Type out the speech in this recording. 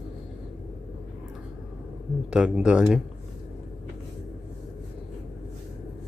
Так, далі.